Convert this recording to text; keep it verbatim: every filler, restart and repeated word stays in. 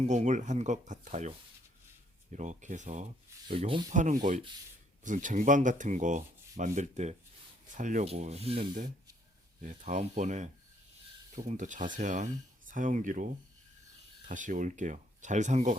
성공을 한 것 같아요. 이렇게 해서 여기 홈 파는 거 무슨 쟁반 같은 거 만들 때 살려고 했는데, 예, 다음번에 조금 더 자세한 사용기로 다시 올게요. 잘 산 것.